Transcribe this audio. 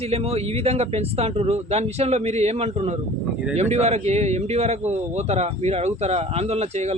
ఏమో ఈ విధంగా పెంచుతా అంటున్నారు. దాని విషయంలో మీరు ఏమంటున్నారు? ఎండి వరకు పోతారా? మీరు అడుగుతారా? ఆందోళన చేయగలరు?